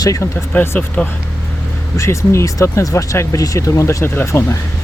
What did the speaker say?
60 fps to już jest mniej istotne, zwłaszcza jak będziecie to oglądać na telefonach.